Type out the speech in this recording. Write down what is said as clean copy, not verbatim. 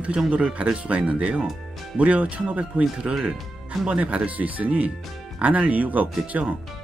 정도를 받을 수가 있는데요. 무려 1500포인트를 한 번에 받을 수 있으니 안 할 이유가 없겠죠?